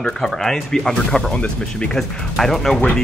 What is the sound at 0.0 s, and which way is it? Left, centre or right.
Speech, centre.